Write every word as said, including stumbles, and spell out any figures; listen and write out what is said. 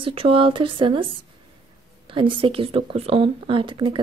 Çoğaltırsanız hani sekiz, dokuz, on artık ne kadar.